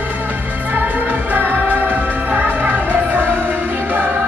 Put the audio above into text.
เธอรู้หรือเปล่าฟ้าทางแม่ส่ง